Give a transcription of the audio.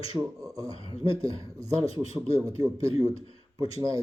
Що, розумієте, зараз особливо той період починає.